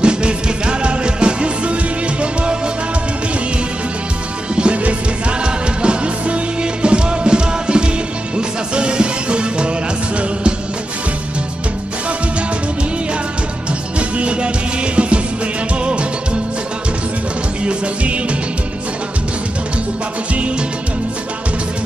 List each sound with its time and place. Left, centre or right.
0.0 s music: right
4.6 s music: right
13.7 s music: right
17.6 s music: right
20.3 s music: right